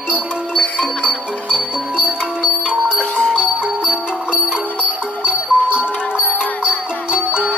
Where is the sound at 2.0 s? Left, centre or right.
Right.